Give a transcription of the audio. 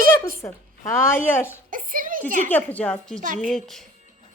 Mısın? Hayır. Isırmayacağım. Cicik yapacağız. Cicik.